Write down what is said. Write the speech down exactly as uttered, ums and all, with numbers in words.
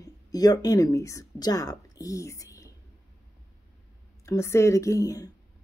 Your enemy's job easy. I'm gonna say it again.